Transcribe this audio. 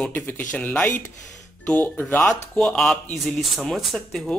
Notification light, तो रात को आप इजीली समझ सकते हो।